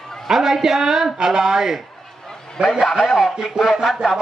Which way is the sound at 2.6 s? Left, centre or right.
Right.